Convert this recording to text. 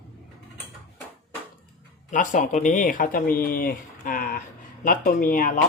น็อตสองตัวนี้เขาจะมี น็อตตัวเมียล็อ